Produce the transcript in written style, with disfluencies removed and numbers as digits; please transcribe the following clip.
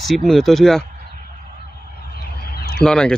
10 มื้อต่อเทื่อ นอกนั้นก็